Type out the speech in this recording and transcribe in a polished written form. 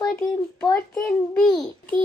Important B.